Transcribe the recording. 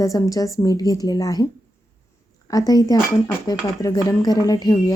चमचाच मीठ घेतलेलं आहे. आता इथे आपण अप्पे पात्र गरम करायला ठेवूया.